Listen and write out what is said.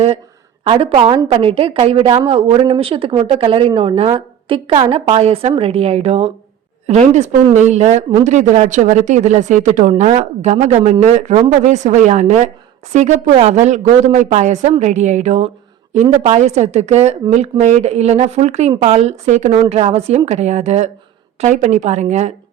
அடுப்பு ஆன் பண்ணிட்டு கைவிடாமல் ஒரு நிமிஷத்துக்கு மட்டும் கிளறினோன்னா திக்கான பாயசம் ரெடி ஆகிடும். 2 ஸ்பூன் நெய்யில் முந்திரி திராட்சை வறுத்து இதில் சேர்த்துட்டோன்னா கமகமன்னு ரொம்பவே சுவையான சிகப்பு அவல் கோதுமை பாயசம் ரெடி ஆகிடும். இந்த பாயசத்துக்கு மில்க் மெய்ட் இல்லைன்னா ஃபுல் க்ரீம் பால் சேர்க்கணுன்ற அவசியம் கிடையாது. ட்ரை பண்ணி பாருங்கள்.